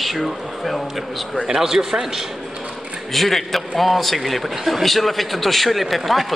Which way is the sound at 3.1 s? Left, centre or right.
Centre.